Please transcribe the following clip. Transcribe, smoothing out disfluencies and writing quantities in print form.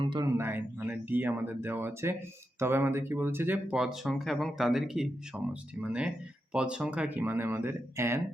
অন্তর 9, মানে ডি আমাদের দেওয়া আছে। তবে আমাদের কি বলেছে যে পদ সংখ্যা এবং তাদের কি সমষ্টি, মানে পদ সংখ্যা কি, মানে আমাদের এন।